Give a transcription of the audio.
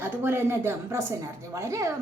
അതുപോലെ തന്നെ the empress energy വളരെ.